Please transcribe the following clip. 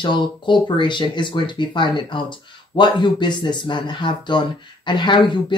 Corporation is going to be finding out what you businessmen have done and how you